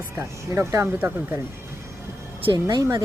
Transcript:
नमस्कार, मी डॉक्टर अमृता कुलकर्णी. चेन्नईमध्ये.